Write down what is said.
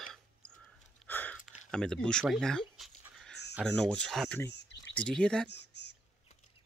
I'm in the bush right now. I don't know what's happening. Did you hear that?